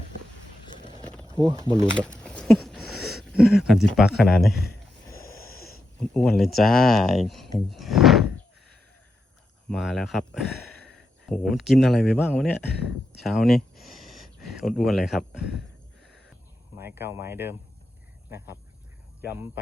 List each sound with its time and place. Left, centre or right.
1.8 s speech: centre
5.0 s snort: centre
6.1 s speech: centre
7.7 s a sound: centre
9.6 s a man's voice: centre
16.7 s speech: centre